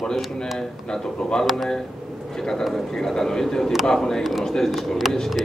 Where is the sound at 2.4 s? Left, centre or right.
Centre.